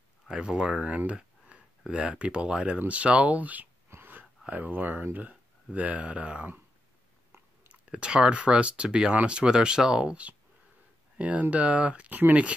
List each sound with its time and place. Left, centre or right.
0.3 s speech: centre
0.8 s speech: right
4.0 s a sound: right
4.5 s speech: right
7.9 s speech: centre; by 12.4 s right